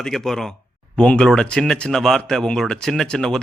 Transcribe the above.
சாதிக்க போறோம். உங்களோட சின்ன சின்ன வார்த்தை, உங்களோட சின்ன சின்ன உதவி.